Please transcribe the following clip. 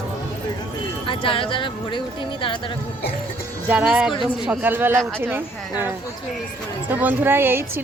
আর যারা যারা ভোরে উঠেনি তারা তারা যারা একদম সকালবেলা উঠেনি, তারা প্রচুর মিস করেছে। তো বন্ধুরা, এই ছিল।